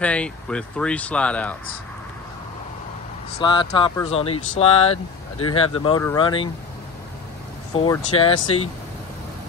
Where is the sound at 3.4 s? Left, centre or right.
Centre.